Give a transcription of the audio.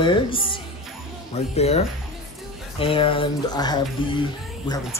Legs right there. And we have the